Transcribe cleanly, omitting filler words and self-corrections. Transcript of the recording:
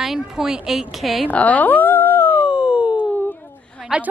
9.8K. Oh. I